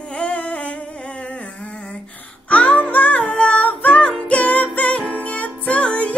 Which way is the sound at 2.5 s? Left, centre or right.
Left.